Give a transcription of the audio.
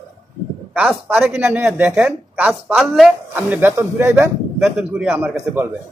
কাজ পারে কিনা নিয়ে দেখেন, কাজ পারলে আপনি বেতন ফুরাইবেন, বেতন ফুরিয়ে আমার কাছে বলবেন।